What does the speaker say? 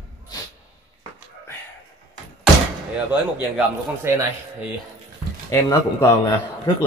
Thì với một dàn gầm của con xe này thì em nó cũng còn rất là.